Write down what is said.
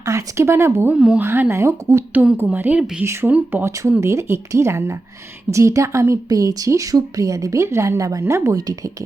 আজকে বানাবো মহানায়ক উত্তম কুমারের ভীষণ পছন্দের একটি রান্না, যেটা আমি পেয়েছি সুপ্রিয়া দেবীর রান্নাবান্না বইটি থেকে।